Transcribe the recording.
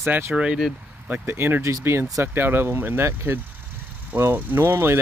Saturated, like the energy's being sucked out of them, and that could, well, normally